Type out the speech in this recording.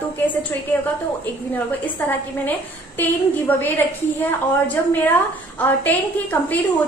2K से 3K होगा तो एक विनर होगा। इस तरह की मैंने 10 गिव अवे रखी है और जब मेरा 10K complete हो